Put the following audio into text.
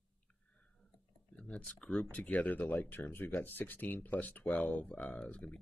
And let's group together the like terms. We've got 16 plus 12 is going to be